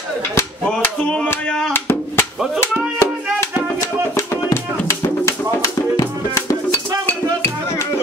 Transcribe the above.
Botumaya, Botumaya.